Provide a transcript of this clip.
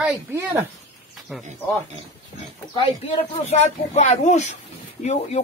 Caipira, ó, o caipira cruzado com o caruncho e o